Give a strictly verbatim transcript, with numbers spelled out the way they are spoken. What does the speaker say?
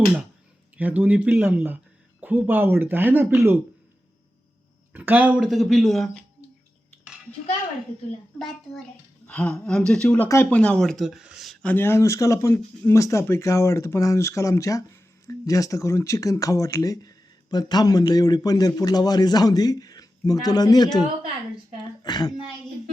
चिवला, ह्या दोन्ही पिल्लांना खूप आवडतं आहे ना पिल्लू? काय आवडतं का पिल्लूला? तू काय आवडतं तुला? हां, आमच्या चिवला काय पण आवडतं आणि अनुष्काला पण मस्तपैकी आवडतं, पण अनुष्काला आमच्या जास्त करून चिकन खाऊ वाटले. पण थांब म्हणलं, एवढी पंढरपूरला वारी जाऊन दे, मग तुला नेतो. हो का अनुष्का? नाही.